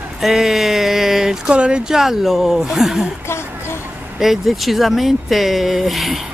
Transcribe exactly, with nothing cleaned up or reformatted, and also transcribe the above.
E il colore giallo è decisamente.